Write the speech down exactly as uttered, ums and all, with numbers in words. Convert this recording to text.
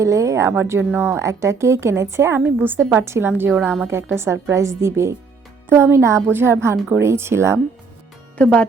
ছেলে আমার জন্য একটা কেক এনেছে। আমি বুঝতে পারছিলাম যে ওরা আমাকে একটা সারপ্রাইজ দিবে, তো আমি না বোঝার ভান করেই ছিলাম। তো।